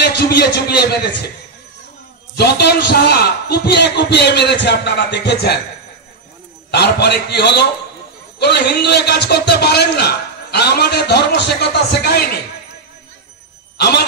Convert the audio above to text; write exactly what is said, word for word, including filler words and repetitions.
চুবিয়ে চুবিয়ে মেরেছে, যতন সাহা কুপিয়ে কুপিয়ে মেরেছে, আপনারা দেখেছেন। তারপরে কি হলো? কোন হিন্দু এ কাজ করতে পারেন না, আর আমাদের ধর্ম সে কথা শেখায়নি। আমাদের।